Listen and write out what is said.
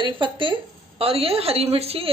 करी पत्ते और ये हरी मिर्ची।